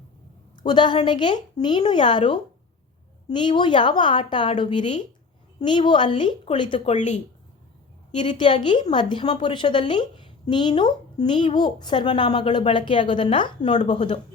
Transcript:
ಉದಾಹರಣೆಗೆ, ನೀನು ಯಾರು? ನೀವು ಯಾವ ಆಟ ಆಡುವಿರಿ? ನೀವು ಅಲ್ಲಿ ಕುಳಿತುಕೊಳ್ಳಿ. ಈ ರೀತಿಯಾಗಿ ಮಧ್ಯಮ ಪುರುಷದಲ್ಲಿ ನೀನು, ನೀವು ಸರ್ವನಾಮಗಳು ಬಳಕೆಯಾಗೋದನ್ನು ನೋಡಬಹುದು.